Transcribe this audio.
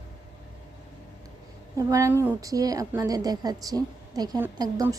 এবার আমি উঠিয়ে আপনাদের দেখাচ্ছি। দেখেন একদম।